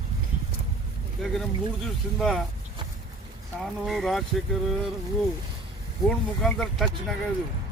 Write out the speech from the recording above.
ಯಾಕಂದ್ರೆ 3 ದಿವಸದಿಂದ ನಾನು, ರಾಜಶೇಖರ್, ರಘು ಫೋನ್ ಮುಖಾಂತರ ಟಚ್ನಾಗ ಇದ್ದೀವಿ.